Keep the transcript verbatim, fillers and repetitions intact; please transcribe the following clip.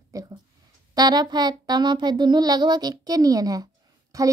देखो तरफ है तमफ है, दोनों लगभग एक के नियन है, खाली।